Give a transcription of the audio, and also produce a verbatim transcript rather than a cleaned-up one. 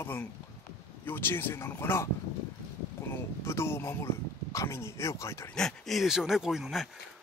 多分幼稚園生なのかな、このブドウを守る紙に絵を描いたりね、いいですよね、こういうのね。